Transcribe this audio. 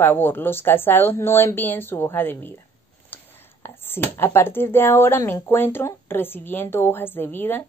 Favor, los casados no envíen su hoja de vida. Sí, a partir de ahora me encuentro recibiendo hojas de vida.